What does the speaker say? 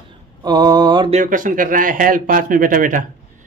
और देवकृष्ण कर रहा है हेल्प पास में बैठा बैठा।